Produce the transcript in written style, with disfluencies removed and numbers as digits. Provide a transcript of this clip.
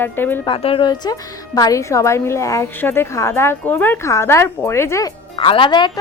Table পাতা রয়েছে, বাড়ির সবাই মিলে একসাথে খাওয়া দাওয়া করবে। আর খাওয়া দাওয়ার পরে যে আলাদা একটা